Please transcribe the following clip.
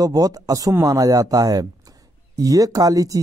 तो बहुत अशुभ माना जाता है। ये काली चीज।